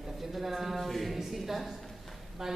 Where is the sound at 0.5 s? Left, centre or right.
Centre.